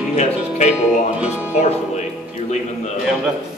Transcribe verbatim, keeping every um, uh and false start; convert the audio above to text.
He has his capo on just partially. You're leaving the Yeah, I'm done.